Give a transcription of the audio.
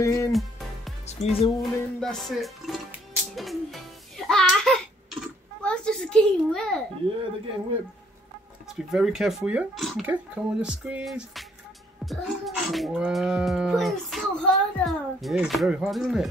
In. Squeeze it all in, that's it. What's just getting wet? Yeah, they're getting whipped. Just be very careful, yeah? Okay, come on, just squeeze. Wow. It's so hard. Yeah, it's very hard, isn't it?